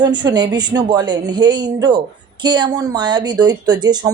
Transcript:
শুনে বিষ্ণু বলেন, হে ইন্দ্র, কে এমন মায়াবী দৈত্য যে